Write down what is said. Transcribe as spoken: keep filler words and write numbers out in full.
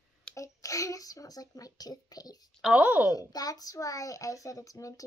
It kind of smells like my toothpaste. Oh. That's why I said it's meant to.